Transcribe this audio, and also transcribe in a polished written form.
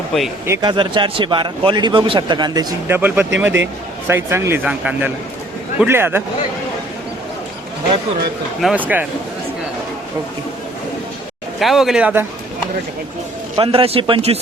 रुपये, 1412. क्वालिटी बघू शकता कांद्याची, डबल पत्तीमध्ये साईज चांगली चांग कांद्याला. कुठले आता? नमस्कार. ओके, काय वगैरे दादा? 1525.